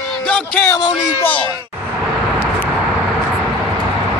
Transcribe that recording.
Dunk cam on these boys.